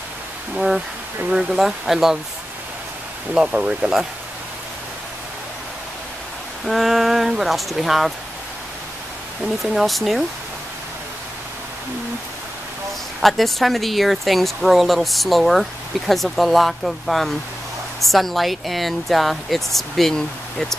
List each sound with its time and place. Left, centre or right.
0.6 s speech: centre
3.3 s speech: centre
6.6 s speech: centre
9.6 s speech: centre
13.2 s speech: centre